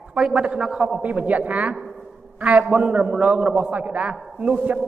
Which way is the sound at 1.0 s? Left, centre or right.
Right.